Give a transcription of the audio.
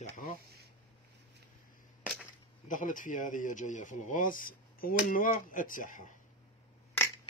تاعها دخلت فيها هذه جاية في ال rose وال noir تاعها.